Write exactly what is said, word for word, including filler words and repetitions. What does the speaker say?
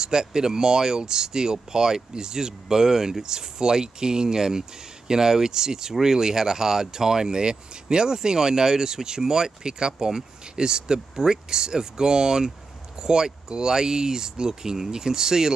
That bit of mild steel pipe is just burned. It's flaking, and you know, it's it's really had a hard time there. The other thing I noticed, which you might pick up on, is the bricks have gone quite glazed looking. You can see it.